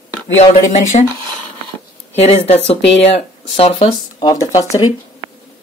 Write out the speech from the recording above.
We already mentioned. Here is the superior surface of the first rib.